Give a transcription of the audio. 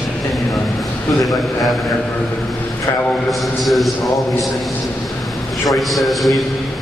Opinion on who they'd like to have in their group, travel distances, and all these things. Detroit says we've